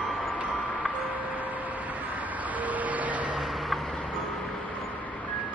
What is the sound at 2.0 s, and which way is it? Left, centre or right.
Vehicle, right.